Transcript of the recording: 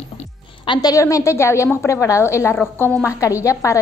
Anteriormente ya habíamos preparado el arroz como mascarilla para